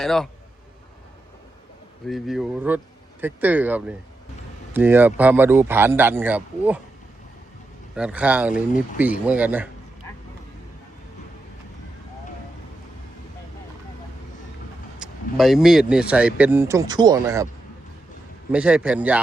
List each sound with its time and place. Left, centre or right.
0.0 s speech: centre
2.0 s speech: centre
7.9 s speech: centre
8.5 s speech: left
9.2 s speech: centre
14.9 s speech: centre
18.5 s speech: centre